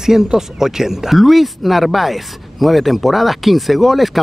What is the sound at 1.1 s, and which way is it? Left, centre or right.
Speech, centre.